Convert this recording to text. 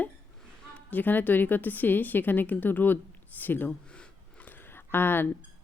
যেখানে তৈরি করতেছি সেখানে কিন্তু রোদ ছিল, আর।